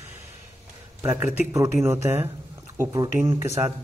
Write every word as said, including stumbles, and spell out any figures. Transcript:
प्राकृतिक प्रोटीन होते हैं वो प्रोटीन के साथ।